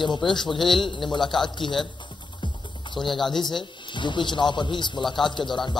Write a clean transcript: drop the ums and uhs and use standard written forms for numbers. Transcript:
भूपेश बघेल ने मुलाकात की है सोनिया गांधी से। यूपी चुनाव पर भी इस मुलाकात के दौरान।